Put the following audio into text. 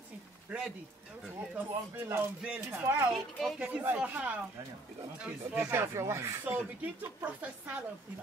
Ready to unveil her. Okay, it's for her. Take care of your wife. So begin to prophesy.